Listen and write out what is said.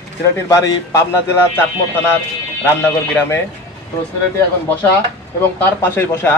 ছেলেটির বাড়ি পাবনা জেলা চাটমোহর থানার রামনগর গ্রামে। তো ছেলেটি এখন বসা এবং তার পাশেই বসা।